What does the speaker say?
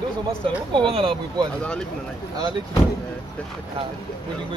Dozo masala okowanga na boye po. Azalaki na ngai. Azalaki bolingo.